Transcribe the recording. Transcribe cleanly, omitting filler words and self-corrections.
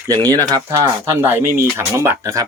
อย่างนี้นะครับ ถ้าท่านใดไม่มีถังบำบัดนะครับ